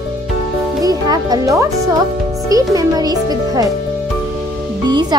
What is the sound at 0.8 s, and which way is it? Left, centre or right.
A child's voice, centre.